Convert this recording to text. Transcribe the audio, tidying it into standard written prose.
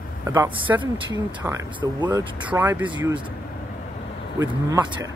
About 17 times the word tribe is used with Mateh.